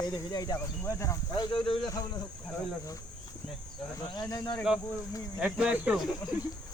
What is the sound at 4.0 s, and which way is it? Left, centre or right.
Speech, left.